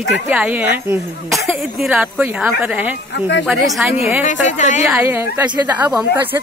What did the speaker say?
के आए हैं, इतनी रात को यहाँ पर आए, परेशानी है, तभी आए हैं। कैसे अब हम कैसे।